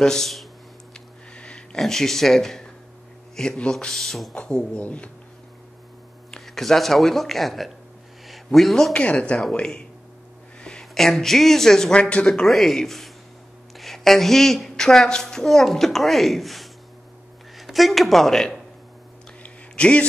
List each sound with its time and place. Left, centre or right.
0.0 s speech: centre
0.9 s a sound: centre
1.8 s a woman's voice: centre
3.7 s a woman's voice: centre
4.4 s a man's voice: centre
6.4 s a woman's voice: centre
8.9 s a man's voice: centre
9.4 s speech: centre
12.4 s a woman's voice: centre
19.4 s a sound: centre